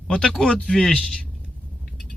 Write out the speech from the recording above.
Отаку от вещь.